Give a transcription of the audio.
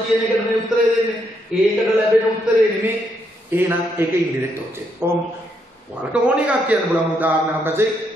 කියන එකට මේ උත්තරේ දෙන්නේ. ඒකට ලැබෙන උත්තරේ නෙමෙයි. එහෙනම් ඒක ඉන්ඩිරෙක්ට් ඔබ්ජෙක්ට්. ඔහොම ඔයාලට ඕන එකක් කියන්න පුළුවන් උදාහරණයක් වශයෙන්.